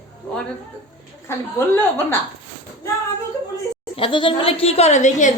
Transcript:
ওর খালি বললে হবো না। এতজন মিলে কি করে দেখি।